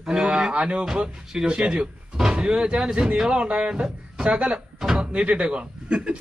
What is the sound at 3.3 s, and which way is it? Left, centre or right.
Speech, right.